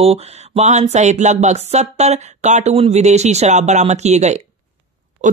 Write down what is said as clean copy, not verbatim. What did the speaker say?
वाहन सहित लगभग 70 कार्टून विदेशी शराब बरामद किए गए।